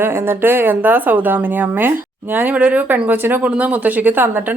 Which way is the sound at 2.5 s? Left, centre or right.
Right.